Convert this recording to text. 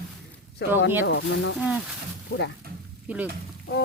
สะออนดอกมันเนาะ พูดอ่ะ พี่ลึก